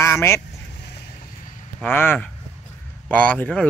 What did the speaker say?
3 mét. Bò thì rất là.